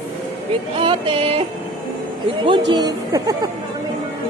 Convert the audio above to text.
With ate! With Bujik!